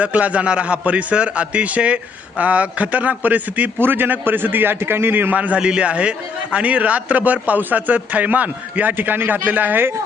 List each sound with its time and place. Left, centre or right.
0.0 s a man's voice: right
3.8 s a man's voice: right